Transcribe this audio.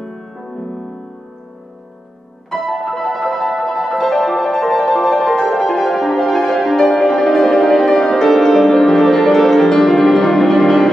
(no speech)